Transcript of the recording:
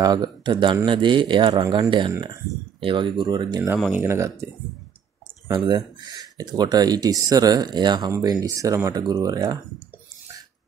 එයාට දන්න දේ එයා රඟන්න යන්න. ඒ වගේ ගුරුවරයෙක්ගෙන් තමයි මං ඉගෙන ගත්තේ. හරිද? එතකොට ඊට ඉස්සර එයා හම්බෙන්න ඉස්සර මට ගුරුවරයා.